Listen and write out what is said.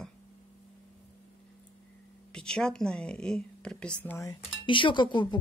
Печатная и прописная. Еще какую букву?